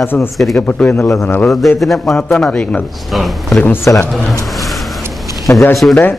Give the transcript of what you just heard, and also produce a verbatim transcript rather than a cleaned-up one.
നിസ്കരിക്കപ്പെട്ടു എന്നുള്ളതാണ്. അപ്പോൾ അദ്ദേഹത്തിന്റെ മഹത്വമാണ് അറിയിക്കുന്നത്. വലൈക്കും അസ്സലാം. നജാഷിയുടെ.